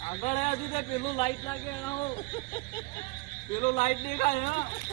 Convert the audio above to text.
આગળ હજુ તે પેલું લાઈટ લાગે, પેલું લાઈટ દેખાય. હા.